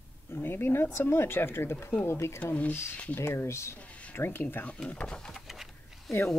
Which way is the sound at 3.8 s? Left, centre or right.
Left.